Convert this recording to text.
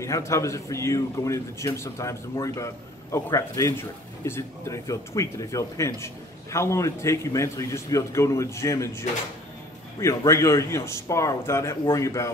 How tough is it for you going into the gym sometimes and worrying about, oh crap, did I injure it? Did I feel tweaked? Did I feel pinched? How long did it take you mentally just to be able to go to a gym and just, regular, spar without worrying about